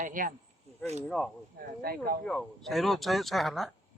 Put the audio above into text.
เฮียน ใส่นี่เนาะ เออ ใส่เก่า ใส่โลด ใส่หั่นละ